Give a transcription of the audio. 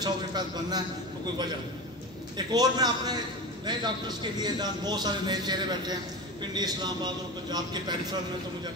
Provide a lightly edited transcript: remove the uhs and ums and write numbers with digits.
Homeopath बनना है तो कोई वजह नहीं। एक और मैं अपने नए डॉक्टर्स के लिए, बहुत सारे नए चेहरे बैठे हैं पिंडी, इस्लामाबाद और पंजाब के पेरिफेरल में, तो मुझे।